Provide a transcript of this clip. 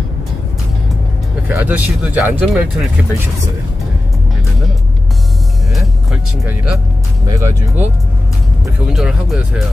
이렇게 아저씨도 이제 안전벨트를 이렇게 매셨어요. 네, 보게 되면 이렇게 걸친 게 아니라 매가지고 이렇게 운전을 하고 계세요.